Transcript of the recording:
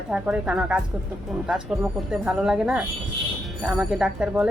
ব্যথা করে, কেন কাজকর্ম করতে ভালো লাগে না। আমাকে ডাক্তার বলে।